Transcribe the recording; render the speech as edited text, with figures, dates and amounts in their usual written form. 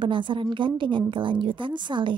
Penasaran kan dengan kelanjutan Saleh?